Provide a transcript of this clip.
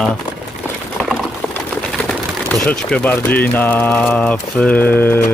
Troszeczkę bardziej.